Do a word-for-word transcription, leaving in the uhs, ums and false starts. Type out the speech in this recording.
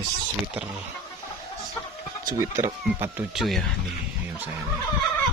Sweater sweater empat puluh tujuh ya nih ayam saya nih.